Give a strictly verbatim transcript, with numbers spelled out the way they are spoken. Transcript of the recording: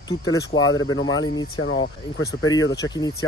Tutte le squadre bene o male iniziano in questo periodo, c'è chi inizia.